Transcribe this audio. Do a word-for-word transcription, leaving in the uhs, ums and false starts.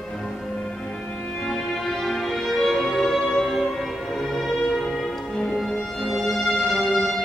(no speech)